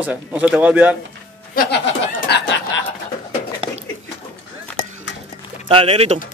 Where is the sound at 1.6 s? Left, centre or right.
Left.